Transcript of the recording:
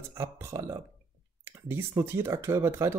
Abpraller. Dies notiert aktuell bei